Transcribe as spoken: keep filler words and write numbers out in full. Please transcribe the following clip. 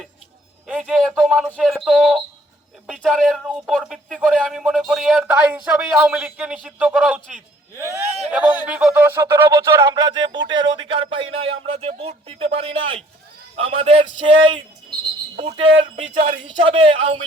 এই যে এত মানুষের এত বিচারের উপর ভিত্তি করে আমি মনে করি এর দায় হিসাবেই আওয়ামী লীগকে নিষিদ্ধ করা উচিত। এবং বিগত সতেরো বছর আমরা যে ভোটের অধিকার পাই নাই, আমরা যে ভোট দিতে পারি নাই, আমাদের সেই ভোটের বিচার হিসাবে আওয়ামী।